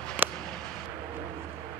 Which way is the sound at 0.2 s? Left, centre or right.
Right.